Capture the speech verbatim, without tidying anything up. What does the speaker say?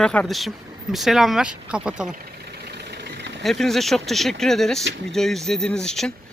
Kardeşim, bir selam ver, kapatalım. Hepinize çok teşekkür ederiz videoyu izlediğiniz için.